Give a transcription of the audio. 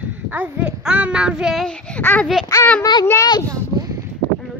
Un V1 manger, un V1 manège.